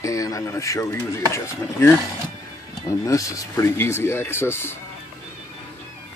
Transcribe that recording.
And I'm going to show you the adjustment here on this. It's pretty easy access.